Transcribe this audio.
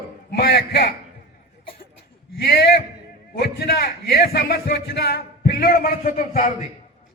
మా అక్క ఏ వచ్చినా ఏ సమస్య వచ్చినా పిల్లోడు మనస్తత్వం సార్ది.